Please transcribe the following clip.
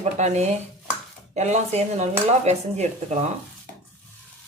பட்டாணி எல்லாம் சேர்ந்து நல்லா பிசைஞ்சு எடுத்துக்கலாம்.